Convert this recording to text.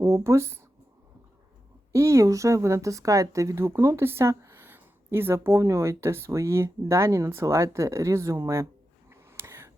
Опис. І вже ви натискаєте "Відгукнутися" і заповнюєте свої дані, надсилаєте резюме.